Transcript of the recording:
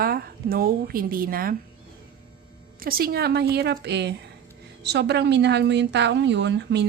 No, hindi na. Kasi nga, mahirap eh. Sobrang minahal mo yung taong yun.